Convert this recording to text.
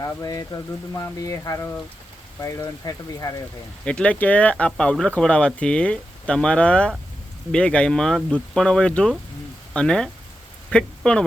હવે તો દૂધમાં બી સારો પડ્યો અને ફેટ બી સારો છે. એટલે કે આ પાવડર ખવડાવવાથી તમારા બે ગાયમાં દૂધ પણ વધ્યું અને ફિટ પણ.